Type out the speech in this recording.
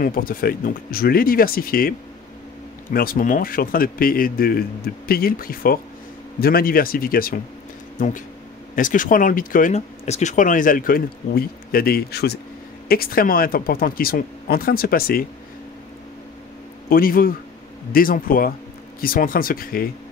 Mon portefeuille. Donc je l'ai diversifié, mais en ce moment, je suis en train de payer le prix fort de ma diversification. Donc, est-ce que je crois dans le Bitcoin? Est-ce que je crois dans les altcoins? Oui, il y a des choses extrêmement importantes qui sont en train de se passer au niveau des emplois qui sont en train de se créer.